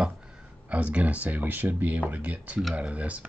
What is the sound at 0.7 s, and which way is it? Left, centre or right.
Speech, right.